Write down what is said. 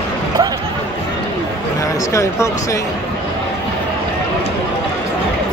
Now it's going proxy.